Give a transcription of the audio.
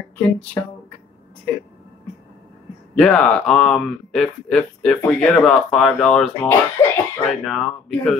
Can choke too. Yeah, if we get about $5 more right now, because.